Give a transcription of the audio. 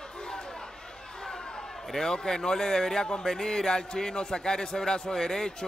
Creo que no le debería convenir al chino sacar ese brazo derecho.